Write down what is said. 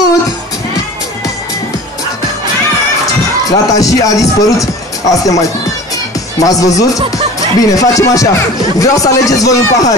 Gata, și a dispărut. Asta e mai... M-ați văzut? Bine, facem așa. Vreau să alegeți voi un pahar.